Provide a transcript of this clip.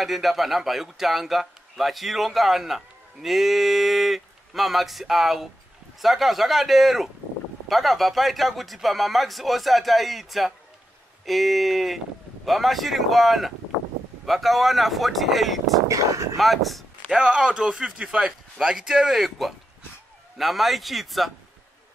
Ndenda panhamba yekutanga vachirongana nemamakisi avo. Saka zvakadero pakabva paita Kuti pamamakisi ose ataiita, VaMashiringwana vakawana 48 marks, yaiva out of 55, vachitevegwa naMai Chitsa.